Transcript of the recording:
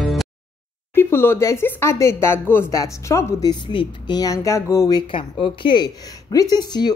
People, oh, there's this adage that goes that trouble dey sleep, Iyanga go wake am. Okay, greetings to you.